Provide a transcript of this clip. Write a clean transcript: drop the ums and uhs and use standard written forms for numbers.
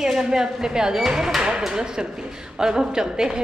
अगर मैं अपने पे आ जाऊँ तो बहुत ज़बरदस्त चलती है। और अब हम चलते हैं।